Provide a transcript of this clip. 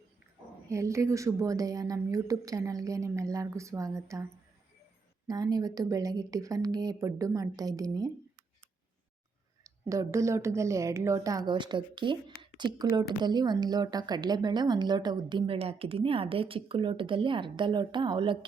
ಎಲ್ರಿಗೂ ಶುಭೋದಯ. ನಮ್ಮ ಯೂಟ್ಯೂಬ್ ಚಾನಲ್ಗೆ ನಿಮ್ಮೆಲ್ಲರಿಗೂ ಸ್ವಾಗತ. ನಾನಿವತ್ತು ಬೆಳಗ್ಗೆ ಟಿಫನ್ಗೆ ಪಡ್ಡು ಮಾಡ್ತಾಯಿದ್ದೀನಿ. ದೊಡ್ಡ ಲೋಟದಲ್ಲಿ 2 ಲೋಟ ಆಗೋಷ್ಟು ಅಕ್ಕಿ, ಚಿಕ್ಕ ಲೋಟದಲ್ಲಿ 1 ಲೋಟ ಕಡಲೆಬೇಳೆ, 1 ಲೋಟ ಉದ್ದಿನಬೇಳೆ ಹಾಕಿದ್ದೀನಿ. ಅದೇ ಚಿಕ್ಕ ಲೋಟದಲ್ಲಿ ಅರ್ಧ ಲೋಟ ಅವಲಕ್ಕಿ.